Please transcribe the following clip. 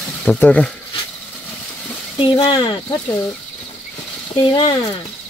Từ từ đó. Tí mà, thoát rồi. Tí mà.